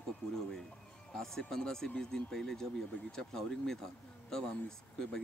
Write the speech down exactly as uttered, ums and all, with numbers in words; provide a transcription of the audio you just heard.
को पूरे हुए हैं। आज से पंद्रह से बीस दिन पहले जब यह बगीचा फ्लावरिंग में था, तब हम इसके बगीचे।